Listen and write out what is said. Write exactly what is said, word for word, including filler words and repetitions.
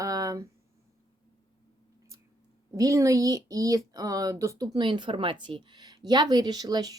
вільної і доступної інформації. Я вирішила,